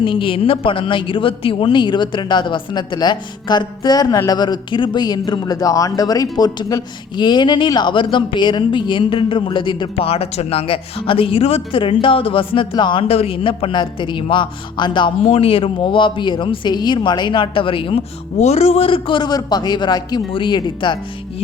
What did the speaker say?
நீங்கள் என்ன பண்ணணும்னா 21, 22வது வசனத்தில் கர்த்தர் நல்லவர், கிருபை என்றும் உள்ளது, ஆண்டவரை போற்றுங்கள், ஏனெனில் அவர்தம் பேரன்பு என்றென்றும் உள்ளது என்று பாட சொன்னாங்க. அந்த 22வது வசனத்தில் ஆண்டவர் என்ன பண்ணார் தெரியுமா? அந்த அம்மோனியரும் மோவாபியரும் சேயீர் மலைநாட்டவரையும் ஒருவருக்கொருவர் பகைவராக்கி முறியடித்தார்.